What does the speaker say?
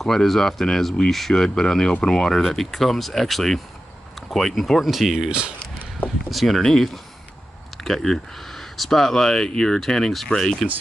quite as often as we should, but on the open water that becomes actually quite important to use. You can see underneath, got your spotlight, your tanning spray. You can see.